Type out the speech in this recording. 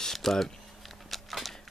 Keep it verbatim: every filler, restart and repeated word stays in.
But.